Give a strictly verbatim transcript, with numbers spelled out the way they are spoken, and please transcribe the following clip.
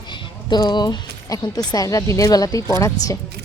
তো এখন তো স্যাররা দিনের বেলাতেই পড়াচ্ছে।